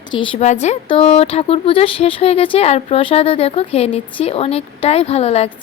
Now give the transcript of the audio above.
30 বাজে। তো ঠাকুর পুজো শেষ হয়ে গেছে, আর প্রসাদও দেখো খেয়ে নিচ্ছি, অনেকটাই ভালো লাগছে।